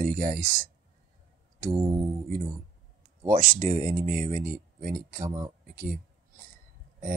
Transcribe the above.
You guys to watch the anime when it come out, okay.